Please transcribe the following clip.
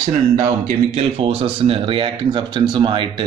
ഉണ്ടാവും chemical ഫോഴ്സസിന് reacting സബ്സ്റ്റൻസുമായിട്ട്.